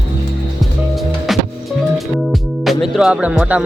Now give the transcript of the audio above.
તો મિત્રો, આપણે મોટા.